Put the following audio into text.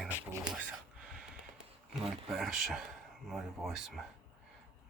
Не булося. 01, 08.